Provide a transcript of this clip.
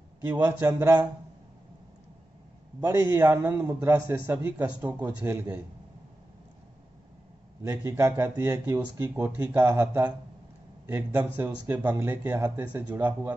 कि वह चंद्रा बड़ी ही आनंद मुद्रा से सभी कष्टों को झेल गई। लेखिका कहती है कि उसकी कोठी का अहाता एकदम से उसके बंगले के अहाते से जुड़ा हुआ।